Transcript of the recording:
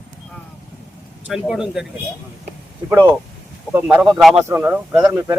చనిపోవడం జరిగింది. ఇప్పుడు మరొక గ్రామస్తులు ఉన్నారు. బ్రదర్, మీ పేరు?